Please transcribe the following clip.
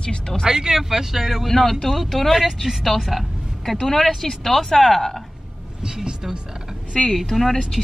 Chistosa. Are you getting frustrated with me? No, tú no eres chistosa. Que tú no eres chistosa. Chistosa. Sí, tú no eres chistosa.